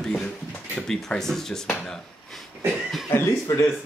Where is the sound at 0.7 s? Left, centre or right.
Centre.